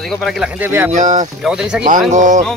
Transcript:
Digo para que la gente vea. Piñas, luego tenéis aquí mangos, ¿no?